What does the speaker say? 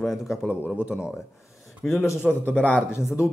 Veramente un capolavoro, voto 9. Migliore del Sassuolo è stato Berardi, senza dubbio.